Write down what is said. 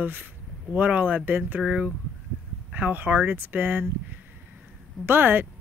Of what all I've been through, how hard it's been. But